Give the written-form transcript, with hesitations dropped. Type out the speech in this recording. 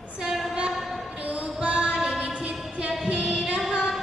सर्वरूपाणि विचित्य धीरः।